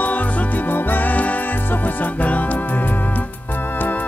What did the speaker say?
Su último beso fue sangrante.